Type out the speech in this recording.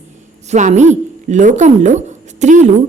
స్వామి, లోకంలో స్త్రీలు